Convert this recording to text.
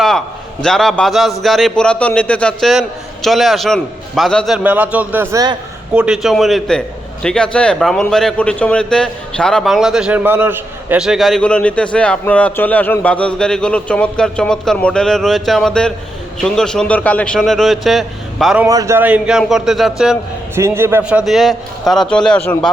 যারা বাজাজ গাড়ি পুরাতন নিতে চাচ্ছেন চলে আসুন, বাজাজের মেলা চলতেছে কুটি চৌমুহনীতে, ঠিক আছে? ব্রাহ্মণবাড়িয়া কুটি চৌমুহনীতে সারা বাংলাদেশের মানুষ এসে গাড়িগুলো নিতেছে। আপনারা চলে আসুন, বাজাজ গাড়িগুলো চমৎকার চমৎকার মডেলের রয়েছে, আমাদের সুন্দর সুন্দর কালেকশনে রয়েছে। 12 মাস যারা ইনকাম করতে চাচ্ছেন সিএনজি ব্যবসা দিয়ে, তারা চলে আসুন।